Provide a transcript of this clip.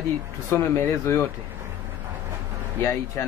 Tusome maelezo yote ya hii channel.